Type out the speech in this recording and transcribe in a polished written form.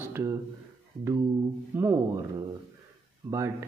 Do more. But.